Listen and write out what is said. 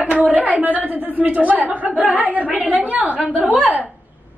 كنوريك ما سميتو، راه هي 40 على 100. واه.